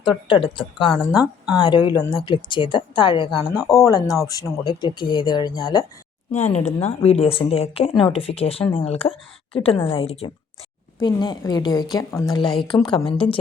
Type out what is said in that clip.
തൊട്ടടുത്ത് കാണുന്ന ആരോയിലൊന്ന് ക്ലിക്ക് ചെയ്ത് താഴെ കാണുന്ന ഓൾ എന്ന ഓപ്ഷനും കൂടി ക്ലിക്ക് ചെയ്ത് കഴിഞ്ഞാൽ ഞാനിടുന്ന വീഡിയോസിന്റെയൊക്കെ നോട്ടിഫിക്കേഷൻ നിങ്ങൾക്ക് കിട്ടുന്നതായിരിക്കും. പിന്നെ വീഡിയോയ്ക്ക് ഒന്ന് ലൈക്കും കമൻറ്റും.